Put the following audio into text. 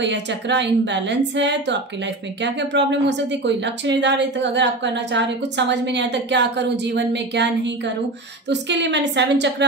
यह चक्रा इनबैलेंस है तो आपकी लाइफ में क्या क्या प्रॉब्लम हो सकती है। कोई लक्ष्य निर्धारित अगर आप करना चाह रहे हो, कुछ समझ में नहीं आता क्या करूं जीवन में क्या नहीं करूं, तो उसके लिए मैंने 7 चक्रा।